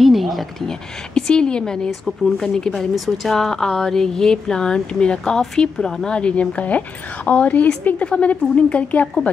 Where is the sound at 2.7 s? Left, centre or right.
Centre.